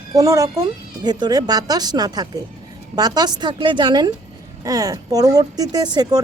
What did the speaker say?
কোনো রকম ভেতরে বাতাস না থাকে। বাতাস থাকলে জানেন, হ্যাঁ, পরবর্তীতে শেকড়।